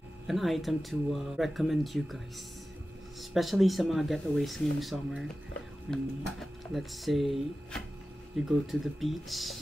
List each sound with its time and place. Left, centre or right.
0.3 s speech: centre